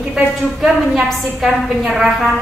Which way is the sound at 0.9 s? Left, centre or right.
Centre.